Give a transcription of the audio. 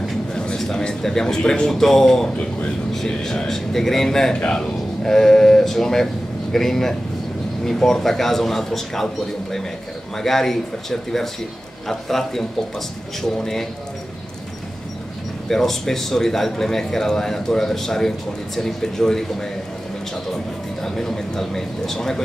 Onestamente abbiamo spremuto. Sì, che Green, secondo me Green mi porta a casa un altro scalpo di un playmaker, magari per certi versi a tratti è un po' pasticcione, però spesso ridà il playmaker all'allenatore avversario in condizioni peggiori di come ha cominciato la partita, almeno mentalmente. Secondo me.